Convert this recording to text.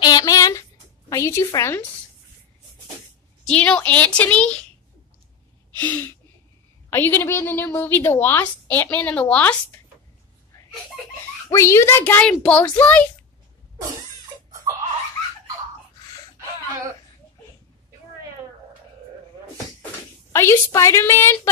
Ant-Man? Are you two friends? Do you know Antony? Are you going to be in the new movie, The Wasp? Ant-Man and the Wasp? Were you that guy in Bug's Life? Are you Spider-Man?